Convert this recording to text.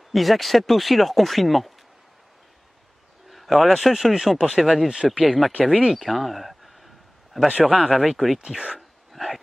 Ils acceptent aussi leur confinement. Alors la seule solution pour s'évader de ce piège machiavélique, sera un réveil collectif.